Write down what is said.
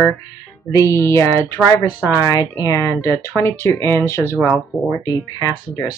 The driver's side and 22 inch as well for the passenger.